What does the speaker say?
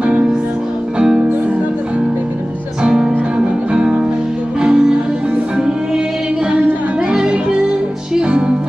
And sing an American tune.